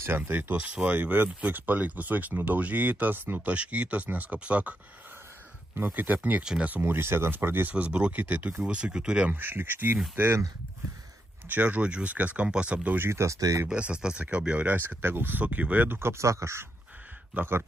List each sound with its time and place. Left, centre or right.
0.0 s speech: right
5.8 s speech: right
6.4 s speech: centre
6.8 s speech: right
7.7 s speech: centre
9.3 s speech: right
11.4 s speech: right
13.0 s speech: right
13.4 s speech: right
13.7 s speech: centre
14.7 s speech: right
17.3 s speech: right